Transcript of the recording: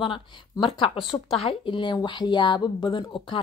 Markaa cusub tahay, ileen waxyaabo badan oo.